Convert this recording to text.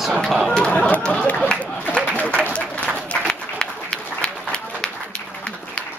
São Paulo.